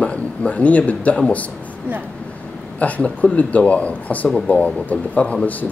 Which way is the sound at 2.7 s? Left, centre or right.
Left.